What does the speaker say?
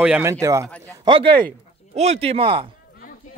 Obviamente va. Ok, última.